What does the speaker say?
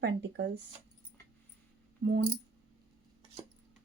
Pentacles, Moon.